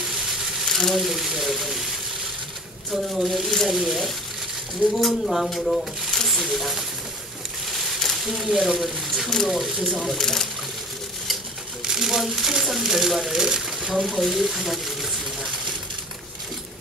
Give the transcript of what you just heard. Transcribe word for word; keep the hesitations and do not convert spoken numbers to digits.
당원 동지 여러분, 저는 오늘 이 자리에 무거운 마음으로 섰습니다. 국민 여러분, 참으로 죄송합니다. 이번 총선 결과를 겸허히 받아들이겠습니다.